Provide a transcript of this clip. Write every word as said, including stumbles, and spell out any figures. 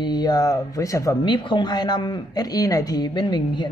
Thì uh, với sản phẩm em i pê không hai năm ét i này thì bên mình hiện.